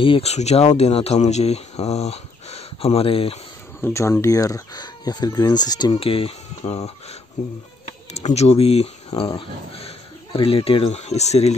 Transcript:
यही एक सुझाव देना था मुझे हमारे जॉन डियर या फिर ग्रीन सिस्टम के जो भी रिलेटेड, इससे।